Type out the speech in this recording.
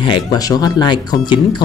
Hệ qua số hotline 09.